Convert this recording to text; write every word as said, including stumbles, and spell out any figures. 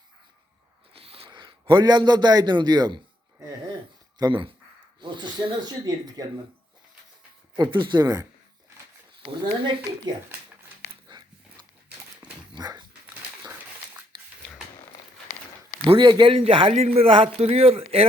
Hollanda'daydın diyorum. He he. Tamam. otuz sene şu diyelim ben. otuz sene. Oradan emeklilik ya. Buraya gelince Halil mi rahat duruyor,